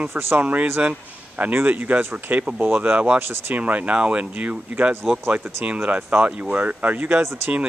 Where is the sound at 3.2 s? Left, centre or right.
Right.